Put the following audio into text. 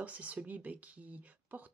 C'est celui qui porte.